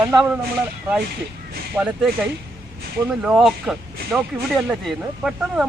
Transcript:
രണ്ടാമത് നമ്മൾ റൈറ്റ് വലത്തെ കൈ ഒന്ന് ലോക്ക് ഇവിടെയല്ല ചെയ്യുന്നത്. പെട്ടെന്ന്.